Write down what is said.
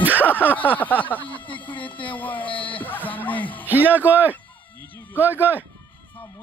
弾いてくれて、おい、残念。ひな来い来い来い。